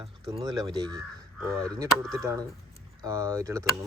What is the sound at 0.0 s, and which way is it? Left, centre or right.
Speech, centre.